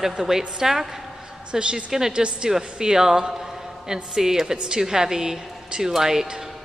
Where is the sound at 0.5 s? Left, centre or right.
Centre.